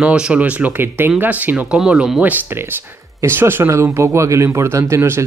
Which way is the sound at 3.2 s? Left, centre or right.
Right.